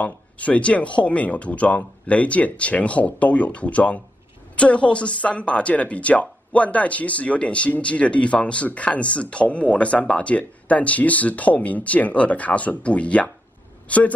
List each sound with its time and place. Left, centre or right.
0.0 s speech: centre